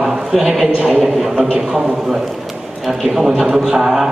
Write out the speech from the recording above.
เพื่อให้ได้ใช้อย่างเดียวเราเก็บข้อมูลด้วยนะครับเก็บข้อมูลทางลูกค้า